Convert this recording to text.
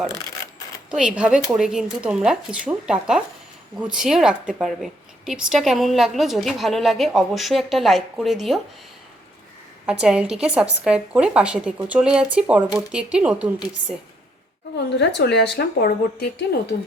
পারো। তো এইভাবে করে কিন্তু তোমরা কিছু টাকা গুছিয়েও রাখতে পারবে। টিপসটা কেমন লাগলো? যদি ভালো লাগে অবশ্যই একটা লাইক করে দিও আর চ্যানেলটিকে সাবস্ক্রাইব করে পাশে থেকো। চলে যাচ্ছি পরবর্তী একটি নতুন টিপসে। বন্ধুরা, চলে আসলাম পরবর্তী একটি নতুন।